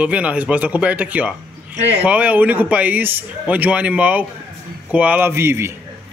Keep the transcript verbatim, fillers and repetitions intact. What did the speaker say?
Tô vendo, a resposta tá coberta aqui, ó. É. Qual é o único país onde um animal koala vive?